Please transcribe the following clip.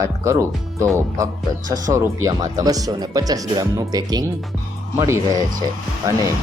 વાત કરું તો ફક્ત 600 રૂપિયામાં 250 ગ્રામનું પેકિંગ મળી રહે છે અને.